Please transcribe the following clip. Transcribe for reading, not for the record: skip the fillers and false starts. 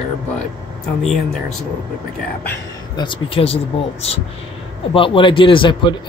But on the end there's a little bit of a gap. That's because of the bolts. But what I did is I put